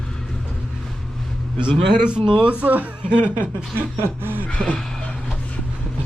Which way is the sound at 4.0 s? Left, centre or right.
Right.